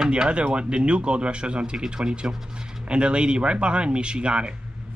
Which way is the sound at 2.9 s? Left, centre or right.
Right.